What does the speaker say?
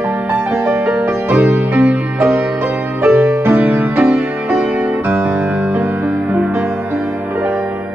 (no speech)